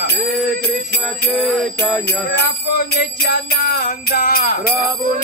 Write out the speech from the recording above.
Шри Кришна Чайтанья Прабху Нитянанда. Прабху.